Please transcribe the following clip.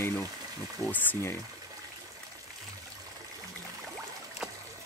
Aí no pocinho aí.